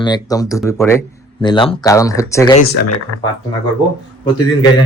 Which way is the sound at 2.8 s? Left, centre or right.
Left.